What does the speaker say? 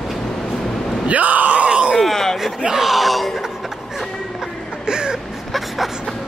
Yo! Yo!